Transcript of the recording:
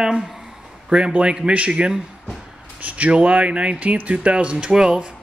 Grand Blanc, Michigan. It's July 19th, 2012.